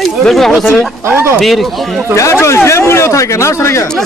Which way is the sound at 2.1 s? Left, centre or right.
Left.